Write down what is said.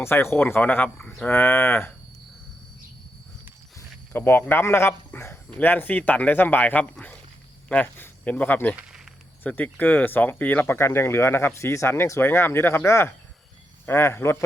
ไส้โคนเขานะครับ กระบอกดำนะครับแลนซีตันได้สำบายครับ นะเห็นป่ะครับนี่ สติกเกอร์2 ปีรับประกันยังเหลือนะครับ สีสันยังสวยงามอยู่นะครับเด้อ รถ